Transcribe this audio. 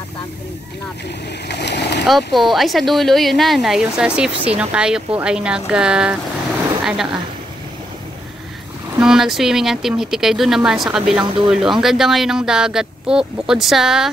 Opo, ay sa dulo yun, nanay, yung sa Sipsi, nung tayo po ay nung nag-swimming ang Team Hitikay, doon naman sa kabilang dulo. Ang ganda ngayon ng dagat po, bukod sa